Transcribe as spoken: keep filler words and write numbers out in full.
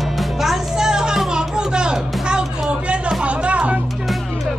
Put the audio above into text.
蓝色号码布的靠左边的跑道。